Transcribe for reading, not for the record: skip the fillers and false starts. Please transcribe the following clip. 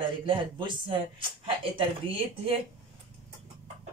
رجلها تبوسها، حق تربيتها.